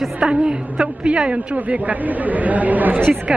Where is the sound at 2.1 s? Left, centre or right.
Right.